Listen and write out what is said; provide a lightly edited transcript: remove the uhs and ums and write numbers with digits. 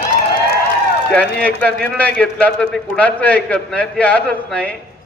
त्यांनी एकदा निर्णय घेतला तर ते कुणाचं ऐकत नाही. ते आजच नाही.